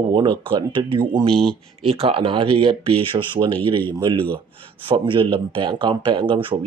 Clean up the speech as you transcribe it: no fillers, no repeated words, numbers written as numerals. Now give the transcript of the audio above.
Wuo ne kùet ntet yu’ mi i ka’ na pi ghét péshe suo ne yire yi me lùe. Fop njùe lem pèt nkam pèt ngam shuop.